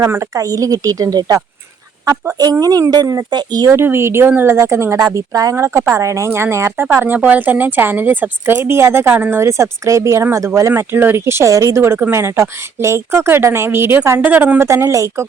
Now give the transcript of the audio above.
നമ്മുടെ കയ്യിൽ കിട്ടിയിട്ടുണ്ട് കേട്ടോ. അപ്പോൾ എങ്ങനെയുണ്ട് ഇന്നത്തെ ഈ ഒരു വീഡിയോ എന്നുള്ളതൊക്കെ നിങ്ങളുടെ അഭിപ്രായങ്ങളൊക്കെ പറയണേ. ഞാൻ നേരത്തെ പറഞ്ഞ പോലെ തന്നെ ചാനൽ സബ്സ്ക്രൈബ് ചെയ്യാതെ കാണുന്നവർ സബ്സ്ക്രൈബ് ചെയ്യണം. അതുപോലെ മറ്റുള്ളവർക്ക് ഷെയർ ചെയ്ത് കൊടുക്കും വേണം കേട്ടോ. ലൈക്കൊക്കെ ഇടണേ. വീഡിയോ കണ്ടു തുടങ്ങുമ്പോൾ തന്നെ ലൈക്കൊക്കെ.